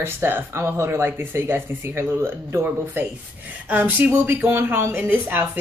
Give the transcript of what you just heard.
Stuff. I'm gonna hold her like this so you guys can see her little adorable face. She will be going home in this outfit.